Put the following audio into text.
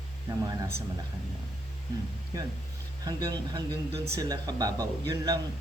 Ng mga nasa Malacanang. Yun. Hanggang doon sila kababaw. Yun lang.